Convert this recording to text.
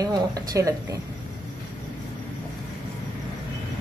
हों अच्छे लगते हैं।